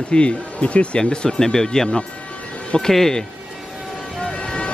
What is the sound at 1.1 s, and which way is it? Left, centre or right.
Speech, left.